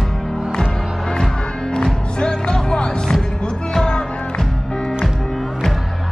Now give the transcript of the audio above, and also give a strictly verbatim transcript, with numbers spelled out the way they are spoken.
Schön nochmal, schönen guten Morgen.